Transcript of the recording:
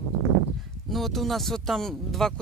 Ну вот у нас вот там два.